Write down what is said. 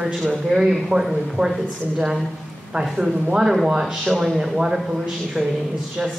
To a very important report that's been done by Food and Water Watch showing that water pollution trading is just